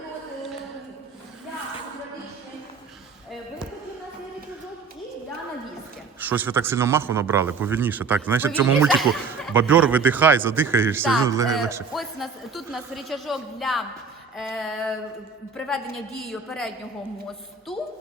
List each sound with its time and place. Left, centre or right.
6.1 s a man's voice: centre
11.9 s speech: centre